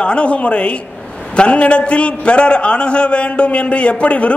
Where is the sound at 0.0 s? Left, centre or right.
Left.